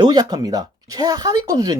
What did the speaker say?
매우 약합니다. 최하위권 수준.